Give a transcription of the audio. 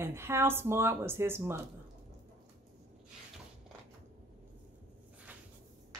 And how smart was his mother?